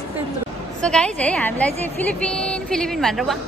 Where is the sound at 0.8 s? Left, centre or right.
Centre.